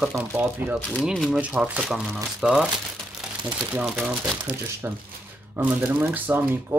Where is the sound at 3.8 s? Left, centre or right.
Centre.